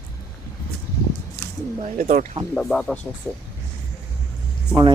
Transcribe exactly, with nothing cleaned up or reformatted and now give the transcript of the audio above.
বাইরে তো ঠান্ডা বাতাস আছে অনেক।